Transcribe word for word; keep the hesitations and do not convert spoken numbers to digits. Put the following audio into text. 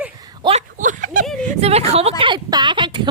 โอ๊ยโอ๊ยจะไปเขามาใกล้ตาค่ะ.